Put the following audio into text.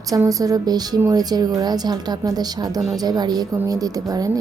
চামচেরও বেশি মরিচের গুঁড়া। ঝালটা আপনাদের স্বাদ অনুযায়ী বাড়িয়ে কমিয়ে দিতে পারেন।